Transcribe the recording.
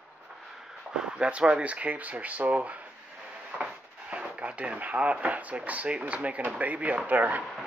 That's why these capes are so goddamn hot. It's like Satan's making a baby up there.